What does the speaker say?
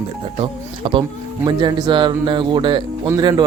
വരുന്നത് കേട്ടോ. അപ്പം ഉമ്മൻചാണ്ടി സാറിന്റെ കൂടെ 1-2.